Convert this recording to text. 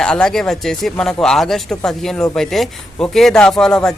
అలాగే వచ్చేసి మనకు ఆగస్టు 15 లోపు అయితే ఒకే దఫాలో.